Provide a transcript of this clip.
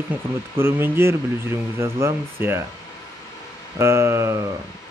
Құрметті көрермендер, біліп жүремінге жазыламыз, иә.